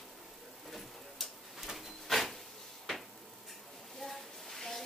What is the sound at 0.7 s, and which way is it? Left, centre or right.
Tick-tock, centre.